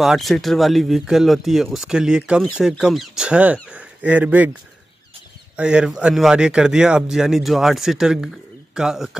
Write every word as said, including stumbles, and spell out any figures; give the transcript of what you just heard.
आठ सीटर वाली व्हीकल होती है उसके लिए कम से कम छः एयरबैग एयर अनिवार्य कर दिया अब, यानी जो आठ सीटर का।